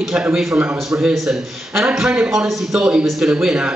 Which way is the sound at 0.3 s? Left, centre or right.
Centre.